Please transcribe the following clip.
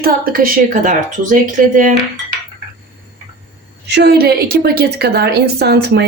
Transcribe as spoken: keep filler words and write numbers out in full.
Tatlı kaşığı kadar tuz ekledim. Şöyle iki paket kadar instant maya.